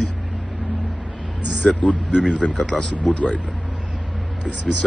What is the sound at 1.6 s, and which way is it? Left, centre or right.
Speech, left.